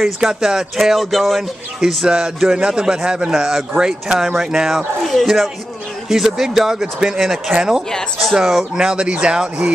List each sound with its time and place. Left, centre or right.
0.2 s speech: centre
2.0 s speech: centre
8.8 s speech: centre